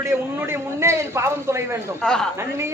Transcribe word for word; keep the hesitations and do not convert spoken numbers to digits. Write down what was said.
உன்னுடைய முன்னே என் பாவம் தொலை வேண்டும். நன்னி.